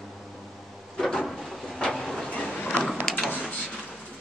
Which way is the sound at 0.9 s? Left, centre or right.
Centre.